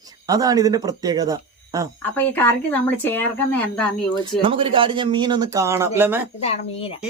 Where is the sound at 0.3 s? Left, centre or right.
Centre.